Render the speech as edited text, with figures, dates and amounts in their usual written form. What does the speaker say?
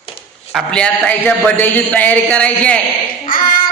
आपल्या ताईच्या बर्थडेची तयारी करायची आहे.